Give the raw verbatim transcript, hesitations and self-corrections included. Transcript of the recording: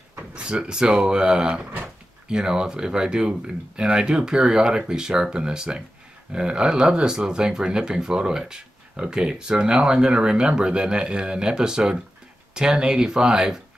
So, so uh, you know, if, if I do, and I do periodically sharpen this thing. Uh, I love this little thing for nipping photo etch. Okay, so now I'm gonna remember that in episode ten eighty-five,